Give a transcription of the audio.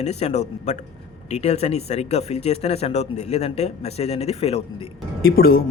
అనేది సెండ్ అవుతుంది. But details అన్ని సరిగ్గా ఫిల్ చేస్తేనే సెండ్ అవుతుంది, లేదంటే మెసేజ్ అనేది ఫెయిల్ అవుతుంది. ఇప్పుడు.